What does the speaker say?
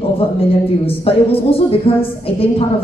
Over a million views. But it was also because I think part of